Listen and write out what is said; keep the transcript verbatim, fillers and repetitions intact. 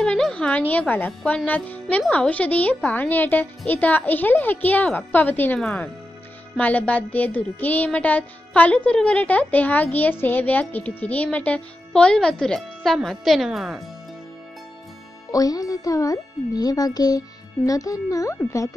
වන හානිය වළක්වන්නත් මෙම ඖෂධීය පානයට ඉතා ඉහළ හැකියාවක් පවතිනවා. මලබද්ධය දුරු කිරීමටත් පළතුරු වලටත් එහා ගිය සේවයක් ඉටු කිරීමට පොල් වතුර සමත් වෙනවා. ඔයාලා තවත් මේ වගේ නොදන්නා.